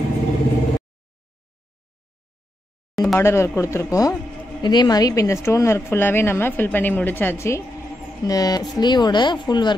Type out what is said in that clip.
Border work கொடுத்துருக்கோம். இதே மாதிரி இப்போ இந்த ஸ்டோன் ஒர்க் ஃபுல்லாகவே நம்ம ஃபில் பண்ணி முடிச்சாச்சு. இந்த ஸ்லீவோட ஃபுல் ஒர்க்.